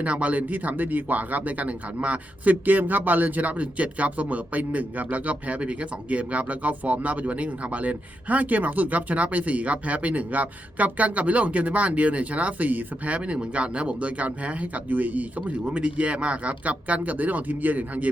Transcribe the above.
ทางบาเลนที่ทำได้ดีกว่าครับในการแข่งขันมา 10 เกมครับบาเลนชนะไปถึง 7 ครับเสมอไป 1 ครับแล้วก็แพ้ไปเพียงแค่ 2 เกมครับแล้วก็ฟอร์มหน้าปัจจุบันนี้ของทางบาเลน 5 เกมหลังสุดครับชนะไป 4 ครับแพ้ไป 1 ครับกับการกลับไปเรื่องของเกมในบ้านเดียวเนี่ยชนะ 4 แพ้ไป 1 เหมือนกันนะผมโดยการแพ้ให้กับ UAE ก็ไม่ถือว่าไม่ได้แย่มากครับกับกันกับในเรื่องของทีมเยือนอย่างทางเย